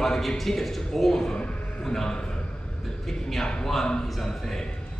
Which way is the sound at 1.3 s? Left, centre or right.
Centre.